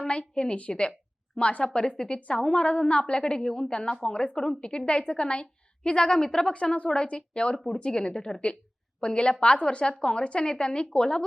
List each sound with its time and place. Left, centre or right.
0.0 s a woman's voice: left
6.5 s a woman's voice: left